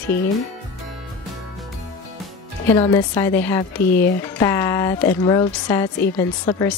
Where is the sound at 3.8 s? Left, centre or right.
Left.